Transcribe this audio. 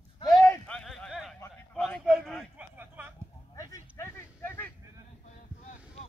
Nee! Kom op, baby! Davy, Davy, Davy!